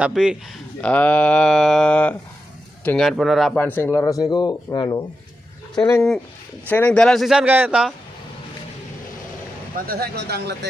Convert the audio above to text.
Tapi dengan penerapan sing leres niku nganu. Sing ning dalan sisan kae ta. Pantesan kalau tanglete.